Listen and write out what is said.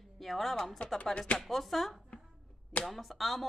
Y ahora vamos a tapar esta cosa y vamos a